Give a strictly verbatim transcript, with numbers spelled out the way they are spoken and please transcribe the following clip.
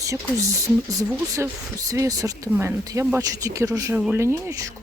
Якось звузив свій асортимент. Я бачу тільки рожеву лінієчку.